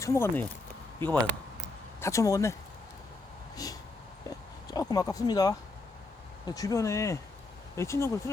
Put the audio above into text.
처먹었네요. 이거 봐요. 다 처먹었네. 조금 아깝습니다. 주변에 칡덩굴.